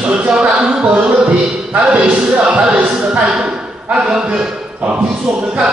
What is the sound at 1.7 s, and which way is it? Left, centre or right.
Speech, right.